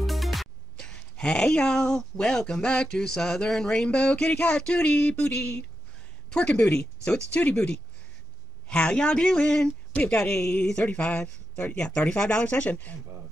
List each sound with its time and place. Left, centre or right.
0.0 s music: centre
0.7 s speech: centre
9.9 s speech: left
11.7 s speech: centre